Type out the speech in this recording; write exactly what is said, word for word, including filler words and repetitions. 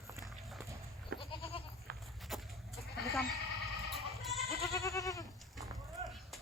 Charlie, come.